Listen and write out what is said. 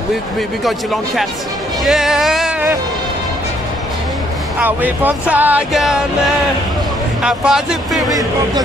We got Geelong Cats. Yeah. Away from Tigerland. I find the fury from the.